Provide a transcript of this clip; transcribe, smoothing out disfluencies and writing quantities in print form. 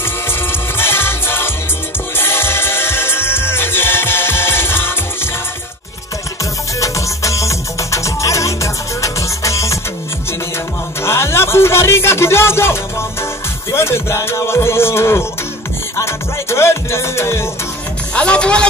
Alafu unaringa kidogo. Twende Brayo. Twende. Alafu wale.